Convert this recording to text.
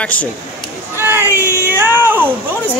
Action. Hey, yo! Bonus.